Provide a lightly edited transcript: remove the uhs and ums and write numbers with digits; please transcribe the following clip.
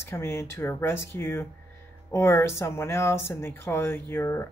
Coming into a rescue or someone else, and they call your